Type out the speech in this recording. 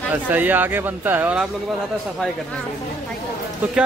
अच्छा, ये आगे बनता है और आप लोग के पास आता है सफाई करने के लिए। तो क्या?